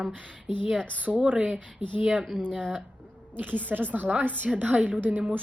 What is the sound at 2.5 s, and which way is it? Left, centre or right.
A woman's voice, right.